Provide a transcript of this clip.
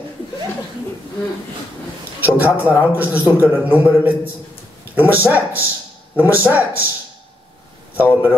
Svo kallar afgreiðslustúlkan upp númerið mitt. Númer 6! Númer 6! Þá var mér.